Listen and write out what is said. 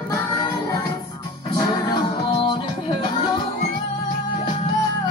My life, I sure don't wanna hurt no one.